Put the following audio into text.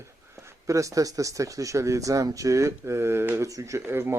Biraz tez-tez çəkiliş eləyəcəm ki, çünki ev.